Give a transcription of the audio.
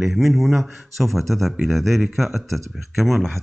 من هنا سوف تذهب إلى ذلك التطبيق. كما لاحظت.